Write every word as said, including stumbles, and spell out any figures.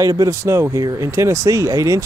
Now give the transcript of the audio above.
A bit of snow here. In Tennessee, eight inches.